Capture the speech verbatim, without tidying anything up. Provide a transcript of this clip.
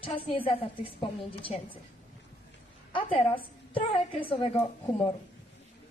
Czas nie zatarł tych wspomnień dziecięcych. A teraz trochę kresowego humoru.